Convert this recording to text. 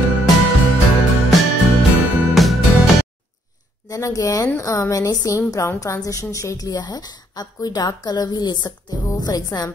Then again मैंने same brown transition shade लिया है। आप कोई डार्क कलर भी ले सकते हो, फॉर एग्जांपल।